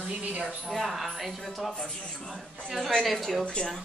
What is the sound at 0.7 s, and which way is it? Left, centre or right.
A man's voice, centre.